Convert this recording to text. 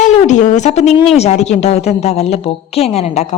hello dears, അപ്പം നിങ്ങൾ വിചാരിക്കുന്നുണ്ടോ ഇതെന്താ വല്ല ബൊക്കെ എങ്ങനെ ഉണ്ടാക്കാൻ